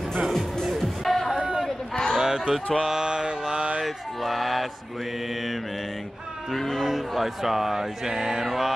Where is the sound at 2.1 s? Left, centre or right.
Right.